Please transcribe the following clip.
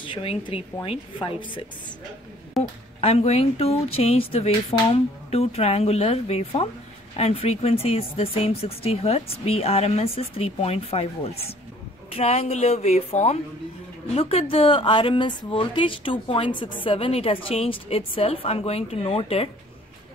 Showing 3.56. I'm going to change the waveform to triangular waveform and frequency is the same 60 Hertz. VRMS is 3.5 volts. Triangular waveform. Look at the RMS voltage 2.67. It has changed itself. I'm going to note it.